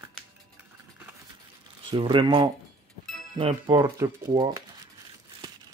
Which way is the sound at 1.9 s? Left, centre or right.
Right.